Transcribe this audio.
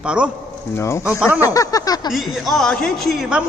Parou? Não. Não, para não. E ó, a gente vai